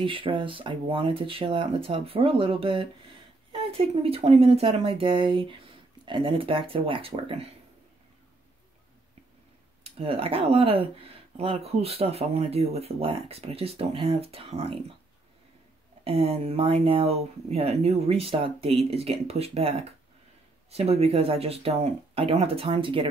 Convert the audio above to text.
De-stress. I wanted to chill out in the tub for a little bit. I take maybe 20 minutes out of my day, and then it's back to waxworking. But I got a lot of cool stuff I want to do with the wax, but I just don't have time. And my now new restock date is getting pushed back simply because I don't have the time to get it.